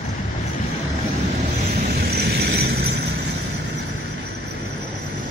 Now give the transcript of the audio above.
(no speech)